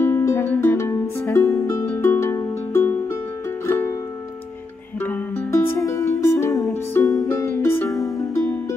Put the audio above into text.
항상 낡아진 서랍 속에서.